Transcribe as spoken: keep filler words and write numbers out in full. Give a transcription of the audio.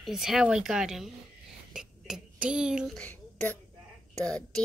Is how I got him. The, the deal, the, the.